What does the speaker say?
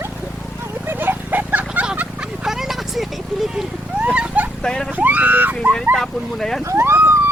Tangina na kasi ipilipil. Tayo na kasi ipilipil na yan, itapon mo na yan.